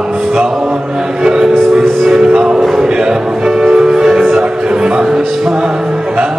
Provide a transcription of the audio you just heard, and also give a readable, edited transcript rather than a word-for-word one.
Frauen ein kleines bisschen Haut, ja. Er sagte manchmal.